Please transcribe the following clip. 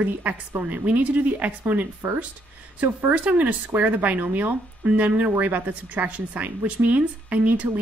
The exponent. We need to do the exponent first. So first I'm going to square the binomial, and then I'm going to worry about the subtraction sign, which means I need to